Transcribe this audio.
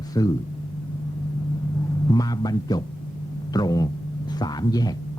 ซื่อ มาบรรจบ ตรงสามแยก